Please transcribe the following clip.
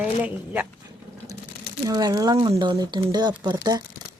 ഇല്ല. ഞാൻ വെള്ളം കൊണ്ടുവന്നിട്ടുണ്ട് അപ്പുറത്തെ.